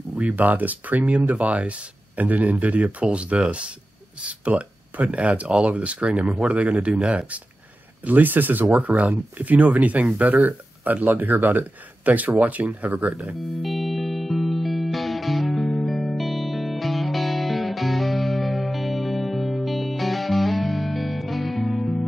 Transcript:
We buy this premium device, and then NVIDIA pulls this, putting ads all over the screen. I mean, what are they going to do next? At least this is a workaround. If you know of anything better, I'd love to hear about it. Thanks for watching. Have a great day.